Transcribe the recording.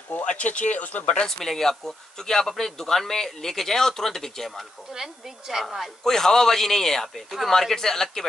को अच्छे अच्छे उसमें बटन्स मिलेंगे आपको, जो कि आप अपनी दुकान में लेके जाएं और तुरंत बिक जाए माल को। तुरंत बिक जाए माल। कोई हवाबाजी नहीं है यहाँ पे, क्योंकि मार्केट से अलग के।